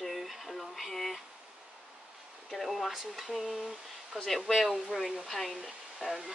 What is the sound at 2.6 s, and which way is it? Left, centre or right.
Speech, centre.